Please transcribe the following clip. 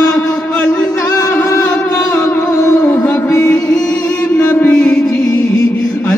अल्लाह का वो हबीब नबी जी।